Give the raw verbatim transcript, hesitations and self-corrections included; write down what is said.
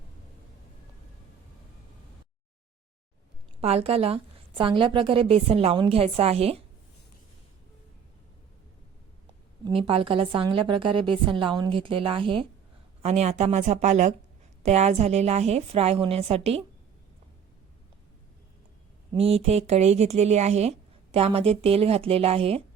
पालकाला चांगल्या प्रकारे बेसन लावून घ्यायचं आहे. मी पालकाला चांगल्या प्रकारे बेसन लावून घेतलेला आहे आणि आता माझा पालक तयार झालेला आहे फ्राय होण्यासाठी. मी इथे एक कढई घेतलेली आहे, त्यामध्ये तेल घातलेलं आहे.